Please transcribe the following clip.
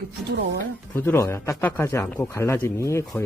부드러워요? 부드러워요. 딱딱하지 않고 갈라짐이 거의.